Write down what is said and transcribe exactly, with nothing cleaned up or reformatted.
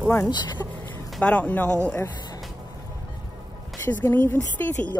Lunch, but I don't know if she's gonna even stay to eat.